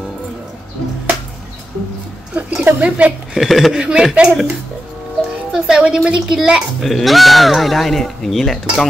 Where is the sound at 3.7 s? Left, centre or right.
Centre.